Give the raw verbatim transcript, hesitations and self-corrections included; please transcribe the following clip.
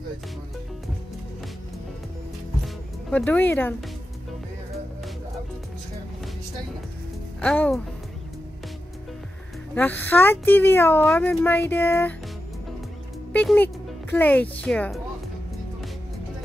Weet het maar niet. Wat doe je dan? Proberen de auto te beschermen voor die stenen. Oh. Daar gaat hij weer hoor, met mij de picknickkleedje.